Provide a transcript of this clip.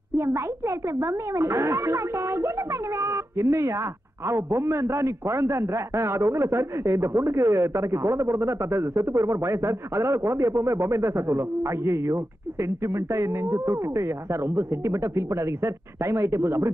என் வயித்துல இருக்கிற பொம்மையை உனக்கு தர மாட்டேன். என்ன பண்ணுவ? என்னையா அவ பொம்மைன்றா, நீ குழந்தைன்ற? அது ஒண்ணும் இல்ல சார், இந்த பொண்ணுக்கு தனக்கு குழந்தை பிறந்தனா செத்து போயிருமோன்னு பயம் சார். அதனால குழந்தை எப்பவுமே பொம்மை தான் சார் சொல்லும். ஐயோ, சென்டிமெண்டா என் நெஞ்ச தொட்டுட்டேயா. சார் ரொம்ப சென்டிமெண்டா ஃபீல் பண்ணாதீங்க சார், டைம் ஆயிட்டே போகுது. அப்புறம்.